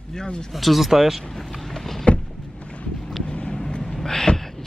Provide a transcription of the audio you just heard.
Ja zostaję. Czy zostajesz?